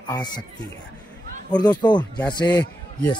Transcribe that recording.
आ सकती है। और दोस्तों जैसे ये